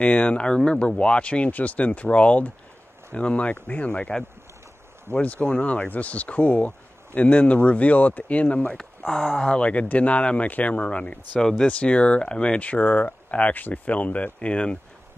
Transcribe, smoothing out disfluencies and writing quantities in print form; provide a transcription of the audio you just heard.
And I remember watching, just enthralled, and I'm like, man, like, what is going on? Like, this is cool. And then the reveal at the end, I'm like, like I did not have my camera running. So this year I made sure I actually filmed it, and